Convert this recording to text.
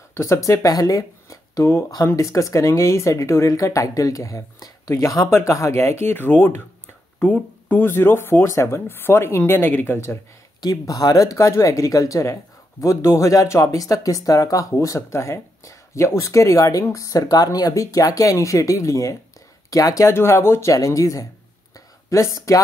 तो सबसे पहले तो हम डिस्कस करेंगे इस एडिटोरियल का टाइटल क्या है। तो यहाँ पर कहा गया है कि road to 2047 for Indian agriculture, कि भारत का जो एग्रीकल्चर है वो 2024 तक किस तरह का हो सकता है, या उसके रिगार्डिंग सरकार ने अभी क्या क्या इनिशिएटिव लिए हैं, क्या क्या जो है वो चैलेंजेस हैं, प्लस क्या।